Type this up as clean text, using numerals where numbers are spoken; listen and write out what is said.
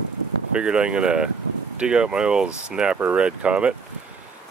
Figured I'm gonna dig out my old Snapper Red Comet.